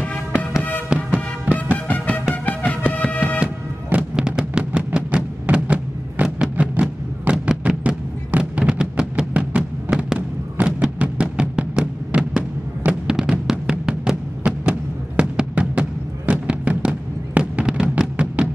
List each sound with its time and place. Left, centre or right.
1.1 s music: right
1.9 s music: left
3.9 s music: centre
12.1 s fireworks: right
13.0 s music: centre